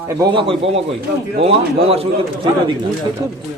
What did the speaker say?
বৌমা কই, বৌমা কই, বৌমা, বৌমা সই করে দিক না।